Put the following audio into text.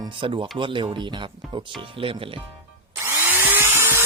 สะดวกรวดเร็วดีนะครับ โอเค เริ่มกันเลย